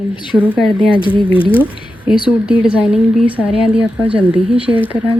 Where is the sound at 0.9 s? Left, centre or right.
Centre.